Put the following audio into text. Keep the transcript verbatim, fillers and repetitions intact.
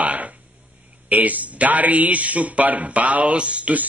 Es darīšu par balstu.